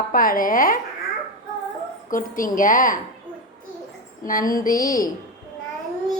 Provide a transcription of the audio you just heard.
சாப்பாடு கொடுத்தீங்க, நன்றி.